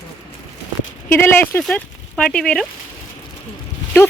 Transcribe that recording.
ಇದೆಲ್ಲ ಎಷ್ಟು sir party wear? Two.